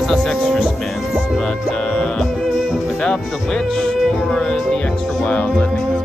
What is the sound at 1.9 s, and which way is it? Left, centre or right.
Music, centre.